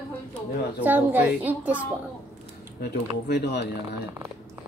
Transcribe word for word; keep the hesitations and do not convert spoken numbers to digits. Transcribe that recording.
你話做 So I'm gonna buffet， eat this one. 你做 buffet 都可以引下人。